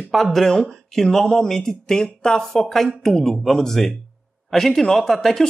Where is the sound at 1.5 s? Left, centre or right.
Centre.